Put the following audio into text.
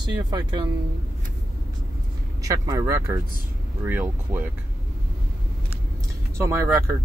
See if I can check my records real quick. So my record